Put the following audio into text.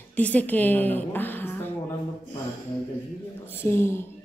Dice que, ajá. Están orando para que haya lluvia. Sí.